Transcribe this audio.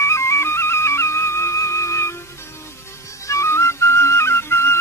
(no speech)